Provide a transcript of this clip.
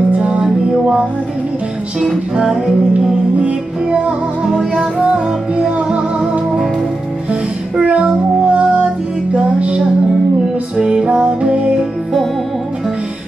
在我的心海里飘呀飘，让我的歌声随那微风。